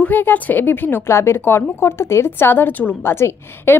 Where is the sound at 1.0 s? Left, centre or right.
Left.